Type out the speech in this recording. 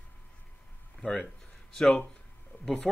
All right, so before